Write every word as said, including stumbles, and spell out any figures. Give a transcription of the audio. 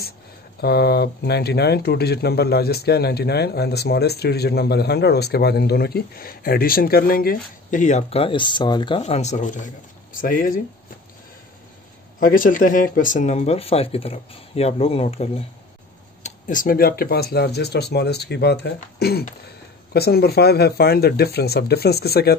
Ninety nine, two digit number largest क्या है ninety nine and the smallest three digit number hundred. उसके बाद इन दोनों की एडिशन कर लेंगे, यही आपका इस सवाल का आंसर हो जाएगा। सही है जी। आगे चलते हैं question number five की तरफ, ये आप लोग नोट कर लें। इसमें भी आपके पास लार्जेस्ट और स्मॉलेस्ट की बात है। Question number five है find the difference. अब डिफरेंस किसे कहते